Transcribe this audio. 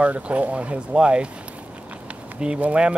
Article on his life, the Willamette.